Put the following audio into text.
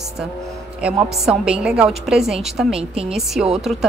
É uma opção bem legal de presente também. Tem esse outro também.